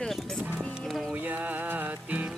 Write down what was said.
Muya.